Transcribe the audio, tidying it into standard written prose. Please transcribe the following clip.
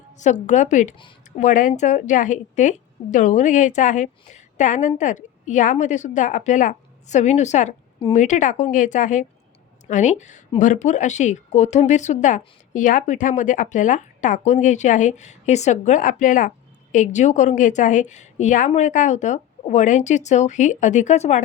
सगळं पीठ वड्यांचं जे आहे ते दळून घ्यायचं आहे. त्यानंतर यामध्ये सुद्धा आपल्याला चवीनुसार मीठ टाकून घ्यायचं आहे आणि भरपूर अशी कोथिंबीरसुद्धा या पिठामध्ये आपल्याला टाकून घ्यायची आहे. हे सगळं आपल्याला एकजीव करून घ्यायचं आहे. यामुळे काय होतं, वड्यांची चव ही अधिकच वाढते.